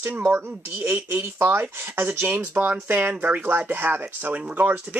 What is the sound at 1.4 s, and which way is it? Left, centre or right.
Speech, right.